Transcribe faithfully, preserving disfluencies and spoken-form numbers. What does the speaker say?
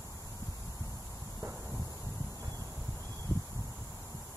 (no speech)